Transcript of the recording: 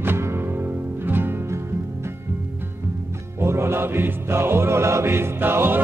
Oro a la vista, oro a la vista, oro.